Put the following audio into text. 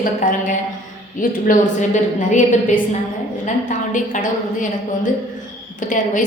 காரங்க, யூடியூப்பில் ஒரு சில பேர், நிறைய பேர் பேசினாங்க. இதெல்லாம் தாண்டி கடவுள் வந்து எனக்கு வந்து 36 வயசு.